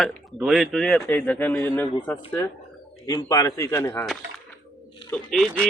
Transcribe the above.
ধুয়ে টুয়ে এই দেখেন, এই জন্য গুছাচ্ছে, ডিম পাড়েছে এখানে হাঁস। তো এই ডিম।